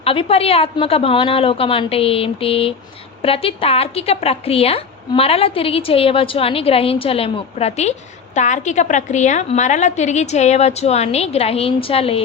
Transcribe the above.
అవిపర్యాత్మక భావనాలోకం అంటే ఏంటి? ప్రతి తార్కిక ప్రక్రియ మరల తిరిగి చేయవచ్చు అని గ్రహించలేము. ప్రతి తార్కిక ప్రక్రియ మరల తిరిగి చేయవచ్చు అని గ్రహించలేము.